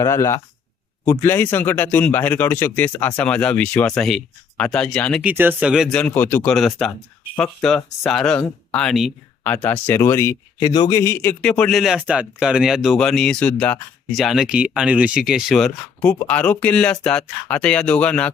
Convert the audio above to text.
घराला कुठल्याही संकटातून बाहेर काढू शकतेस असा माझा विश्वास आहे. आता जानकीचं सगळेच जण कौतुक करत असतात. फक्त सारंग आणि आता शर्वरी हे दोघेही एकटे पडलेले असतात, कारण या दोघांनीही सुद्धा जानकी आणि ऋषिकेश्वर खूप आरोप केलेले असतात. आता या दोघांना.